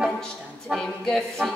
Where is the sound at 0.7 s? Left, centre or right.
Centre.